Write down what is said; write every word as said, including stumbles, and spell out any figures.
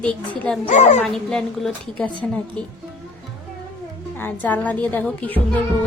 দেখছিলাম যে আমার মানি প্ল্যান্টগুলো ঠিক আছে নাকি। আর জানলা দিয়ে দেখো কি সুন্দর রোদ।